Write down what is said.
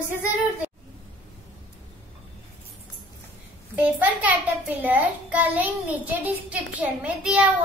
उसे जरूर देखें। पेपर कैटरपिलर का लिंक नीचे डिस्क्रिप्शन में दिया हुआ।